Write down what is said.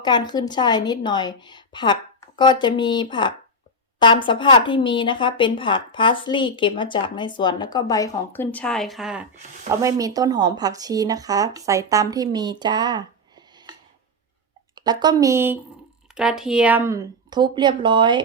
ก้านขึ้นช่ายนิดหน่อย ผักก็จะมีผัก ตามสภาพที่มีนะคะ เป็นผักพาสลีย์เก็บมาจากในสวน แล้วก็ใบของขึ้นช่ายค่ะ เราไม่มีต้นหอมผักชีนะคะ ใส่ตามที่มีจ้า แล้วก็มี กระเทียมทุบเรียบร้อย